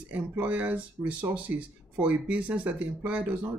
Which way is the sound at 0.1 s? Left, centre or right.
Right.